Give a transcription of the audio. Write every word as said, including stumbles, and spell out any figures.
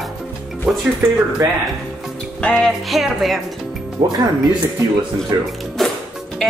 What's your favorite band? Uh, hair band. What kind of music do you listen to?